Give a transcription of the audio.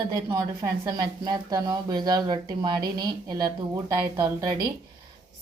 ಸದ್ಯಕ್ಕೆ ನೋಡಿರಿ ಫ್ರೆಂಡ್ಸ, ಮೆತ್ತ ಮೆತ್ತನು ಬಿಳಿಜೋಳದ ರೊಟ್ಟಿ ಮಾಡೀನಿ. ಎಲ್ಲರದು ಊಟ ಆಯ್ತು ಆಲ್ರೆಡಿ.